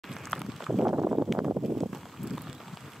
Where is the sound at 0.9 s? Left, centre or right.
Right.